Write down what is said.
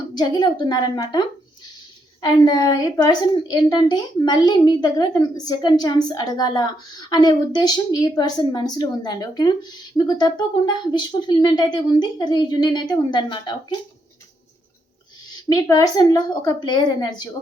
Juggle అవుతున్నారనమాట. And ఈ person ఏంటంటే మళ్ళీ మీ దగ్గర తను సెకండ్ ఛాన్స్ అడగాల అనే ఉద్దేశం ఈ పర్సన్ మనసులో ఉందండి. ఓకేనా? మీకు తప్పకుండా విష్ ఫుల్ఫిల్మెంట్ అయితే ఉంది, రీయూనియన్ అయితే ఉందన్నమాట. ఓకే, మీ పర్సన్లో ఒక ప్లేయర్ ఎనర్జీ.